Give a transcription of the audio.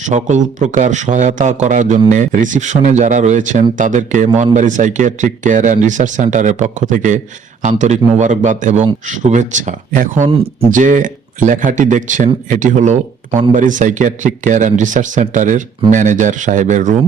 সকল প্রকার সহায়তা করার জন্য রিসিপশনে যারা রয়েছেন তাদেরকে Mohanbari psychiatric care and research সেন্টারের পক্ষ থেকে আন্তরিক মোবারকবাদ এবং শুভেচ্ছা। এখন যে লেখাটি দেখছেন এটি হলো Mohanbari psychiatric care and research সেন্টারের ম্যানেজার সাহেবের রুম।